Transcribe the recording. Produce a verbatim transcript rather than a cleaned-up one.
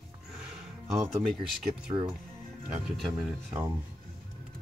I'll have to make her skip through after ten minutes. Um.